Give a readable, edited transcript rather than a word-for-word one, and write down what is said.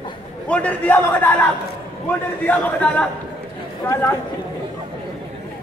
कोणतरी दिया म्हाका 10 लाख, कोणतरी दिया म्हाका 10 लाख, 10 लाख.